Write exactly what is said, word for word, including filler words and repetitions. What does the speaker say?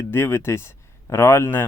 Дивитесь реальне.